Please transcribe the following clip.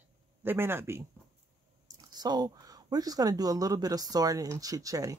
They may not be. So we're just going to do a little bit of sorting and chit-chatting.